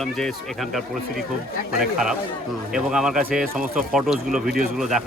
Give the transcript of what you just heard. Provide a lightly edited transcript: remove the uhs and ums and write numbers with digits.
যে এখানকার পরিস্থিতি খুব মানে খারাপ এবং আমার কাছে সমস্ত ফটোসগুলো, ভিডিওসগুলো দেখা।